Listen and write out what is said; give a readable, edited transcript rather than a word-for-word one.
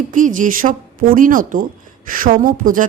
কি? যেসব পরিণত সমপ্রজাতি।